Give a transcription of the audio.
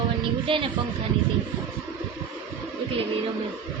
પવનની ઉડે ને પંખાની તે એકલી એકલી રમે.